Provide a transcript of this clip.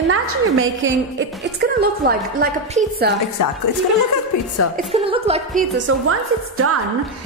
Imagine you're making, it's gonna look like a pizza. Exactly. It's gonna look like pizza. It's gonna look like pizza. So once it's done,